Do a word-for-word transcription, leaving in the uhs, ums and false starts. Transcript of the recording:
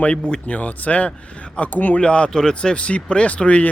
Майбутнього. Це акумулятори, це всі пристрої.